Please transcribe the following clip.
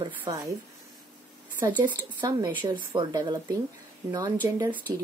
Number 5. Suggest some measures for developing non-gender